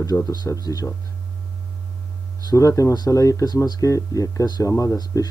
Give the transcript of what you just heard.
جات و سبزیجات. صورت مسئله این قسم است که یک کسی آمد از پیش.